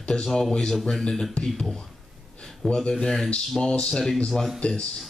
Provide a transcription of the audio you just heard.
There's always a remnant of people, whether they're in small settings like this.